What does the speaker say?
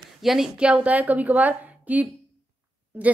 यानी क्या होता है कभी कभार कि।